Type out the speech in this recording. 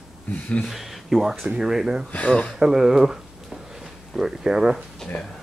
He walks in here right now. Oh, hello. You want your camera? Yeah.